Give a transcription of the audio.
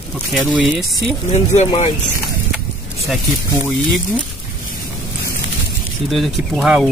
Eu quero esse. Menos é mais. Esse aqui pro Igor. Esses dois aqui pro Raul.